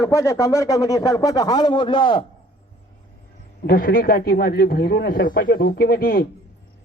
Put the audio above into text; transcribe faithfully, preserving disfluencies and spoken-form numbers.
सर्पाच्या कंबरक्यामध्ये सर्पाचं हाल मोडलं. दुसरी काठी मारली भैरूनं सर्पाच्या डोक्यामध्ये.